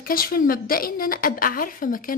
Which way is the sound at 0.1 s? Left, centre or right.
Left.